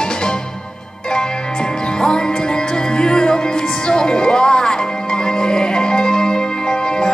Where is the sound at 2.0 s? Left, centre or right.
Centre.